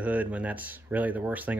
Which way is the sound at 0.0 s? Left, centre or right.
Centre.